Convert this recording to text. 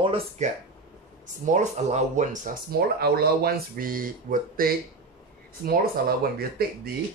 Smallest gap, smallest allowance, smallest allowance we will take, smallest allowance we will take the